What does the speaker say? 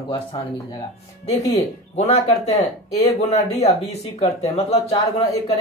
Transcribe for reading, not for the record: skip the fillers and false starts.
हमको स्थान मिल जाएगा। देखिए गुना करते हैं, ए गुना डी और बी सी करते हैं, मतलब 4 गुना 1 करेंगे।